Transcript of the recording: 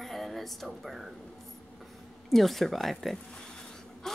And it still burns. You'll survive, babe.